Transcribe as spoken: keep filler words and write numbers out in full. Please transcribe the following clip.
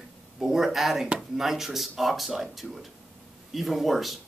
But we're adding nitrous oxide to it. Even worse.